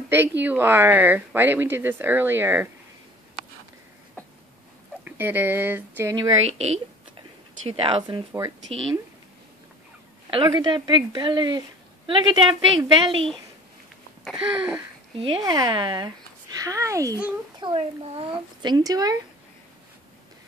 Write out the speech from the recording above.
Big you are. Why didn't we do this earlier? It is January 8th, 2014. Look at that big belly. Look at that big belly. Yeah. Hi. Sing to her, Mom. Sing to her?